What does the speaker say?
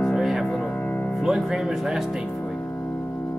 So you have a little Floyd Cramer's Last Date for you.